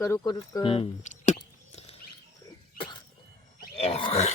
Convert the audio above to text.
करू करू.